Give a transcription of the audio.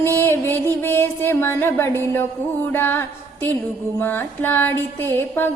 వెలివేసే మన బడిలో కూడా తెలుగు మాట్లాడితే.